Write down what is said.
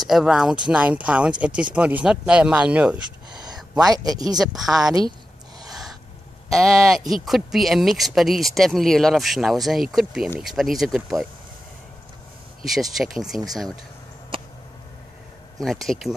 Around 9 pounds at this point. He's not malnourished. Why? He's a Pardi. He could be a mix, but he's definitely a lot of Schnauzer. He could be a mix, but he's a good boy. He's just checking things out. I'm going to take him.